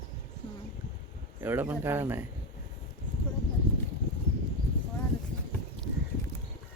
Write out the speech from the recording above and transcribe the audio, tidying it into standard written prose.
एवढा पण काळा नाही. थोडाफार. होणारच.